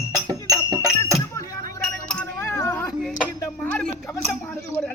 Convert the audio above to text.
இந்த பாத சிறுமொழியான ஒரு அழகுமானவன். இந்த மார்பு கவசமானது ஒரு.